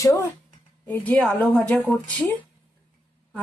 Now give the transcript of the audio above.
এই যে আলু ভাজা করছি।